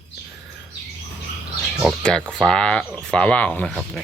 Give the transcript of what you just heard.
ออกจากฝาว่าวนะครับ